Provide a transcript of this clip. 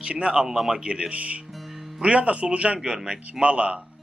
Ne anlama gelir? Rüyada solucan görmek mala,